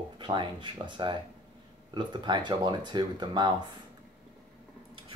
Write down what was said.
Or plane, should I say. I love the paint job on it too with the mouth. It's